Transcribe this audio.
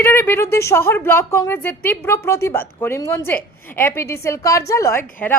বিরুদ্ধে শহর ব্লক কংগ্রেসের তীব্র প্রতিবাদ। করিমগঞ্জে এপিডিসিএল কার্যালয় ঘেরাও।